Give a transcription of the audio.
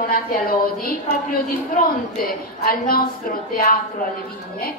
Nati a Lodi, proprio di fronte al nostro teatro alle Vigne.